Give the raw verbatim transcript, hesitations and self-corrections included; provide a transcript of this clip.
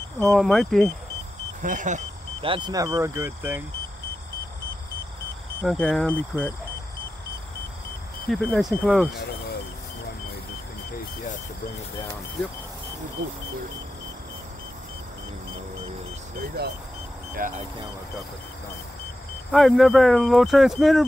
Oh, it might be. That's never a good thing. Okay, I'll be quick. Keep it nice and close. Out of the runway just in case he has to bring it down. Yep, we're both clear. I don't even know where he is. Right up. Yeah, I can't look up at the sun. I've never had a low transmitter.